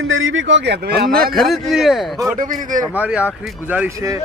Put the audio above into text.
भी को गया तुम्हें हमने खरीद लिए, फोटो भी नहीं दे। हमारी आखिरी गुजारिश है।